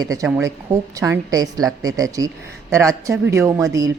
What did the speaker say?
त्याच्यामुळे खूप छान टेस्ट लागते त्याची. तर आजच्या व्हिडिओमधील.